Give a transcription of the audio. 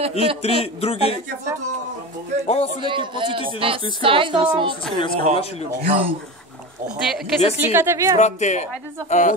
И три други. Ова su neki posjetitelji isto iz Hrvatske, mislim da su iz Hrvatske, naši ljudi. Ќе се сликате вие? Брате, Ајде за.